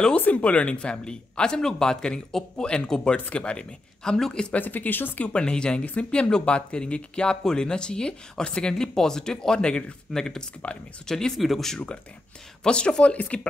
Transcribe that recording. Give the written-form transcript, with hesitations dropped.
Hello simple learning family, आज हम लोग बात करेंगे Oppo Enco buds के बारे में। हम लोग स्पेसिफिकेशंस के ऊपर नहीं जाएंगे, सिंपली हम लोग बात करेंगे कि क्या आपको लेना चाहिए और सेकेंडली पॉजिटिव और नेगेटिव्स के बारे में। सो चलिए इस वीडियो को शुरू करते हैं। First of all इसकी